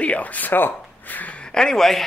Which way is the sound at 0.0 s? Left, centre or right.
Left.